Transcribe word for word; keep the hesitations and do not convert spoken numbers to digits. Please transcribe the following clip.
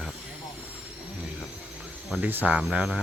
ครับ นี่ครับ วันที่สามแล้วนะครับ